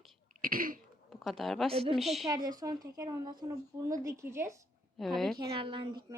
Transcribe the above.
Bu kadar basitmiş. Öbür teker de son teker, ondan sonra bunu dikeceğiz. Evet. Tabii kenarlarını dikme.